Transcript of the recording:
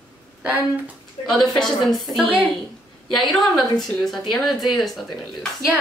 Then other fishes in the sea. It's okay. Yeah, you don't have nothing to lose. At the end of the day, there's nothing to lose. Yeah.